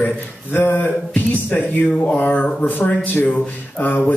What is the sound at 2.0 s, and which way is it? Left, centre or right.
Music, left.